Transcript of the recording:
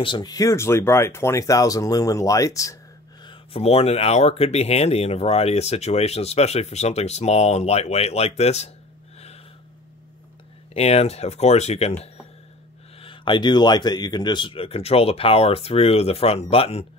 Some hugely bright 20,000 lumen lights for more than an hour could be handy in a variety of situations, especially for something small and lightweight like this. And of course I do like that you can just control the power through the front button.